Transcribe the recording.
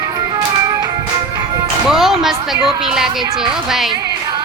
બહુ મસ્ત ગોપી લાગે છે હો ભાઈ.